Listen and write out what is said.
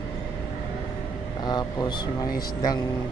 Tapos yung mga isdang.